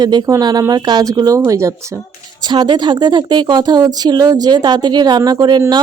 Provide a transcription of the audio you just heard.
দেখুন, আর আমার কাজগুলোও হয়ে যাচ্ছে। ছাদে থাকতে থাকতেই কথা হচ্ছিল যে তাড়াতাড়ি রান্না করে নাও।